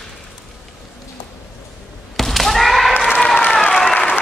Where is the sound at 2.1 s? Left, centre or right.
Centre.